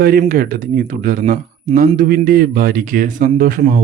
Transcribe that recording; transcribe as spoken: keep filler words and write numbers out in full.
കാര്യം കേട്ടതിനെ തുടർന്ന് നന്ദുവിന്റെ ഭാര്യയ്ക്ക് സന്തോഷമാവും.